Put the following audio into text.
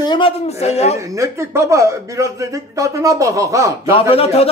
Yemedin mi sen ya? Ne ettik baba? Biraz dedik tadına bakak ha. Ya böyle tadı.